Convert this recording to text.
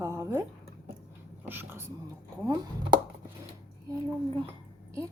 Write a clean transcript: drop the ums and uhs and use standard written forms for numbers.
Кави, трошки з молоком я люблю. І